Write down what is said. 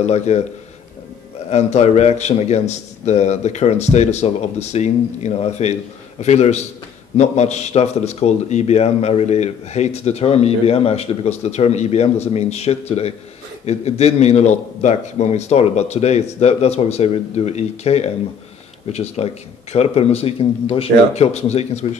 Like a anti-reaction against the current status of the scene. You know, I feel there's not much stuff that is called EBM. I really hate the term EBM actually, because the term EBM doesn't mean shit today. It did mean a lot back when we started, but today that's why we say we do EKM, which is like Körpermusik in Deutsch, or Kroppsmusik in Swedish.